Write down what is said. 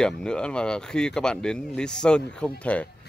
Điểm nữa mà khi các bạn đến Lý Sơn không thể